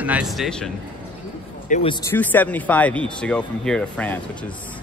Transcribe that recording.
Nice station. It was $2.75 each to go from here to France, which is